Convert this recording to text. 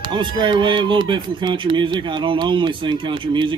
I'm gonna stray away a little bit from country music. I don't only sing country music.